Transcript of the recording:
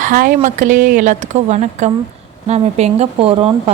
Hi மக்களே, எல்லாத்துக்கும் வணக்கம். நாம் இப்போ எங்கே போகிறோம்னு.